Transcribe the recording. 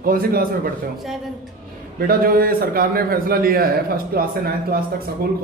कौन सी क्लास में पढ़ते हो? 7th। बेटा, जो ये सरकार ने फैसला लिया है फर्स्ट क्लास से 9th class तक स्कूल।